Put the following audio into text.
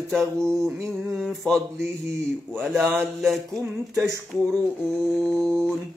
ولتبتغوا من فضله ولعلكم تشكرون.